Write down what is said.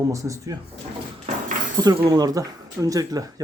Olmasını istiyor. Bu tür uygulamalarda öncelikle.